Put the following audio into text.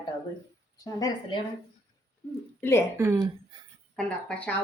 അത് പക്ഷെ നല്ല രസല്ലേ ഇല്ലേ? കണ്ട, പക്ഷെ ആ.